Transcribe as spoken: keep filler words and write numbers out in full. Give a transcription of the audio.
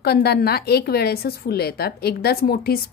कंदांना एक वेळेसच फुलं येतात, एकदाच मोठी.